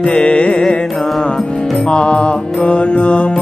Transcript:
দেনা আপন।